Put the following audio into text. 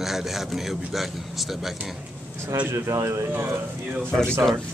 That had to happen, and he'll be back to step back in. So how did you evaluate your first start?